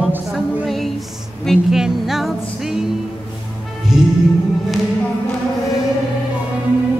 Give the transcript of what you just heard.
Walks and ways we cannot see. He will make a way.